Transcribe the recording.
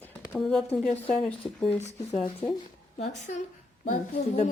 Onu zaten göstermiştik. Bu eski zaten. Baksana. Bak bu Evet, bir de.